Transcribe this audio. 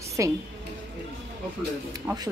Same.